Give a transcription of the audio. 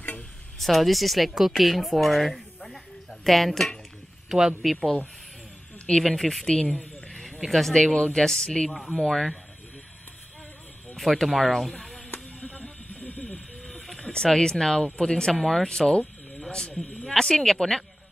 So this is like cooking for 10 to 12 people, even 15, because they will just leave more for tomorrow. So he's now putting some more salt. Asin gyapon na.